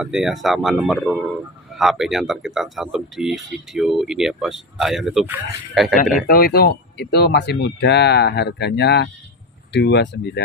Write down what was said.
Ya, sama nomor HP-nya ntar kita cantum di video ini ya bos. Nah, yang itu kayak Yang itu masih muda, harganya 29.